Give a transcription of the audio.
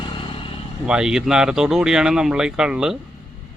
വൈകുന്നേരത്തോടു കൂടിയാണ് നമ്മളീ കള്ള്.